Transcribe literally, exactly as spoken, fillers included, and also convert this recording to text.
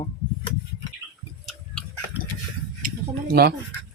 No?